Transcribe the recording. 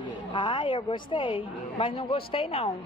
Ah, eu gostei, mas não gostei não.